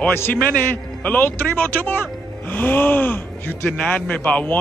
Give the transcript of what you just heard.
Oh, I see many. Hello, three more, two more. You denied me by one.